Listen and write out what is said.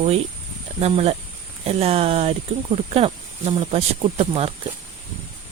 പോയി നമ്മൾ എല്ലാവർക്കും കൊടുക്കണം, നമ്മൾ പശുക്കുട്ടന്മാർക്ക്.